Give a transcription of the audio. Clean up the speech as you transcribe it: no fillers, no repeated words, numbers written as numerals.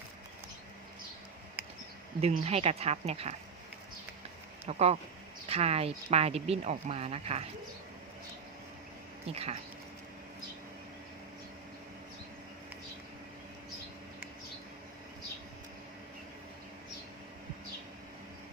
ดึงให้กระชับเนี่ยค่ะ แล้วก็คลายปลายริบบิ้นออกมานะคะ นี่ค่ะ